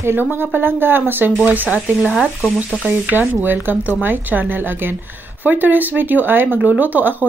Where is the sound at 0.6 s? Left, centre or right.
Right.